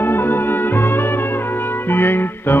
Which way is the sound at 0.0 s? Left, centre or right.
Left.